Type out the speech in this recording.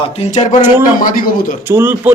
3-4 পরের একটা মাদি কবুতর। চুল।